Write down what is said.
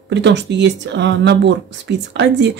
При том, что есть набор спиц Адди.